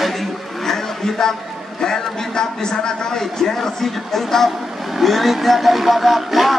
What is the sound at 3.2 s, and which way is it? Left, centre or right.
Speech, centre.